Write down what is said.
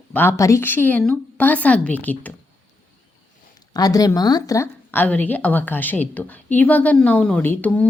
ಆ ಪರೀಕ್ಷೆಯನ್ನು ಪಾಸಾಗಬೇಕಿತ್ತು. ಆದರೆ ಮಾತ್ರ ಅವರಿಗೆ ಅವಕಾಶ ಇತ್ತು. ಇವಾಗ ನಾವು ನೋಡಿ ತುಂಬ.